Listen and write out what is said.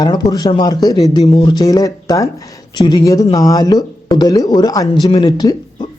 പുരുഷന്മാർക്ക് രതിമൂർച്ചയിലെത്താൻ ചുരുങ്ങിയത് 4 മുതൽ ഒരു 5 മിനിറ്റ്.